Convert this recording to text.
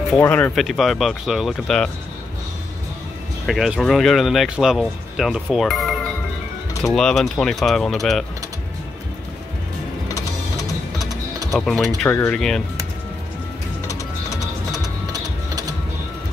455 bucks though, look at that. All right guys, we're gonna go to the next level, down to 4. It's 11.25 on the bet. Hoping we can trigger it again.